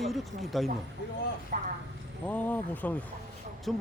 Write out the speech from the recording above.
이렇게 큰 게 다 있노? 아, 불쌍해. 전부.